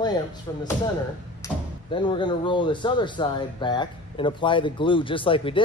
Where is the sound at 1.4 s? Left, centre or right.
Centre.